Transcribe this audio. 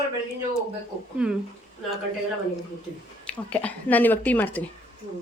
ಬೆಳಗಿನ ಜಾವ ಹೋಗ್ಬೇಕು. 4 ಗಂಟೆಗೆಲ್ಲ ಮನೆಗೆ ಬಿಡ್ತೀವಿ. ಓಕೆ, ನಾನು ಇವಾಗ ಟೀ ಮಾಡ್ತೀನಿ.